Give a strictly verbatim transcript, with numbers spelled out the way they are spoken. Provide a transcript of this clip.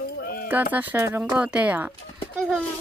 Có ta sợ trong có tê à?